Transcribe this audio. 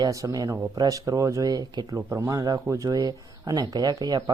સમયે એનો વપરાશ કરવો જોઈએ, કેટલું પ્રમાણ રાખવું જોઈએ અને કયા કયા.